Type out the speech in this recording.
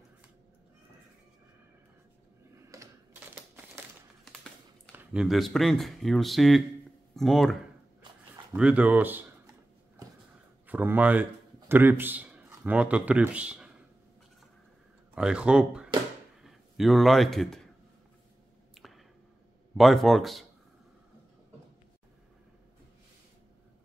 In the spring you'll see more videos from my trips, moto trips. I hope you like it. Bye, folks.